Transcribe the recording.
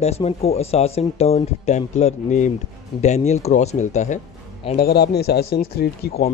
Desmond को assassin turned Templar named Daniel Cross मिलता है। एंड अगर आपने असैसिन्स क्रीड की।